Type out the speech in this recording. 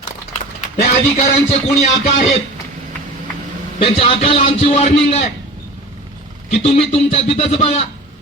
या अधिकाऱ्यांचे कोणी आका आहेत, त्यांच्या आकाला आमची वॉर्निंग आहे की तुम्ही तुमच्या तिथंच बघा.